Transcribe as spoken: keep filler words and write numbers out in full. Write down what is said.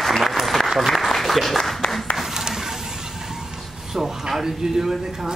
You mind if I put this on here? Yeah. So how did you do in the